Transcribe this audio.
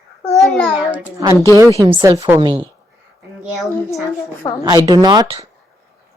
Who loved me and gave himself for me. And gave himself for me. I do not.